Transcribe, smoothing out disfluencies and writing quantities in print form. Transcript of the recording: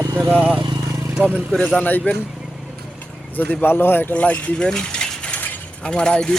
আপনারা কমেন্ট করে জানাইবেন, যদি ভালো হয় একটা লাইক দিবেন। আমার আইডি।